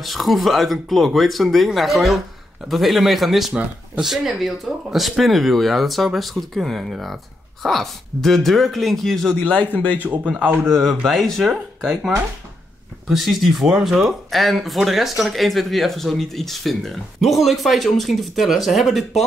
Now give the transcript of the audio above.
Schroeven uit een klok, hoe heet zo'n ding? Nou, gewoon heel, dat hele mechanisme. Een spinnenwiel, toch? Een spinnenwiel, ja. Dat zou best goed kunnen, inderdaad. Gaaf. De deurklink hier zo, die lijkt een beetje op een oude wijzer. Kijk maar. Precies die vorm zo. En voor de rest kan ik 1, 2, 3 even zo niet iets vinden. Nog een leuk feitje om misschien te vertellen. Ze hebben dit pand